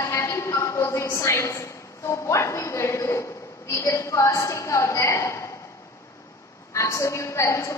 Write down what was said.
Having opposite signs. So what we will do, we will first take out the absolute value. So